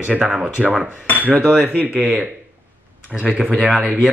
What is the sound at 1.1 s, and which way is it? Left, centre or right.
Speech, right.